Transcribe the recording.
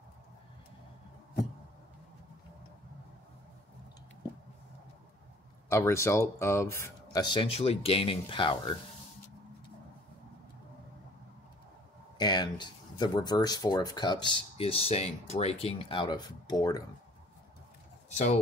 A result of essentially gaining power. And the reverse Four of Cups is saying breaking out of boredom. So